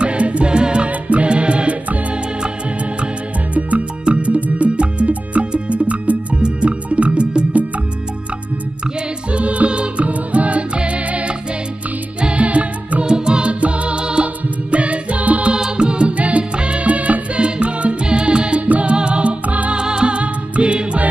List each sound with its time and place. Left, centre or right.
0.0 s music: right
0.8 s music: right
4.0 s music: right
9.3 s music: right
12.2 s music: right
12.4 s music: right
13.0 s music: right
15.6 s music: right
16.2 s music: right
17.4 s music: right
18.0 s music: right
18.7 s music: right
19.4 s music: right
19.7 s music: right